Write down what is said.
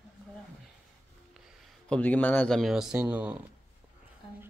خب دیگه من از امیر حسین و.